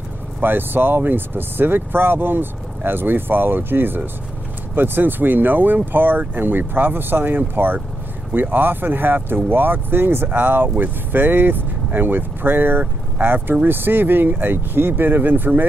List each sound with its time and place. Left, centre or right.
0.4 s speech: right